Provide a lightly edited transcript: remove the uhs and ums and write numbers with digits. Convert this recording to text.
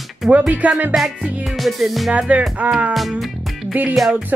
We'll be coming back to you with another video.